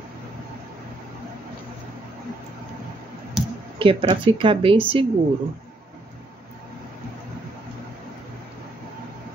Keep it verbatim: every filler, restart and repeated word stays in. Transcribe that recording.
Que é pra ficar bem seguro.